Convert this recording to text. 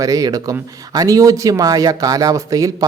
വരെ എടുക്കും. അനുയോജ്യമായ കാലാവസ്ഥയിൽ.